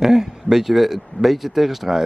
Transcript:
Beetje tegenstrijdig.